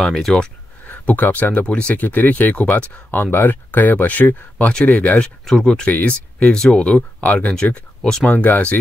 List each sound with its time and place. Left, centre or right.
0.0 s speech: centre
0.8 s speech: left
2.0 s speech: left
5.4 s speech: centre
5.9 s speech: left
6.5 s speech: centre
8.3 s speech: left